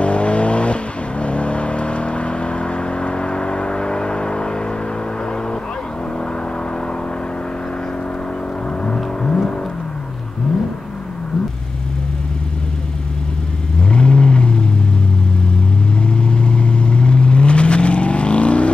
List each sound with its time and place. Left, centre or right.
0.0 s vehicle: left
8.8 s a sound: left
13.7 s vehicle: left
16.1 s vehicle: left